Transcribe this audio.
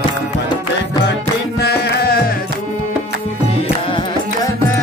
पंथ कठिन है दूर निरंजन।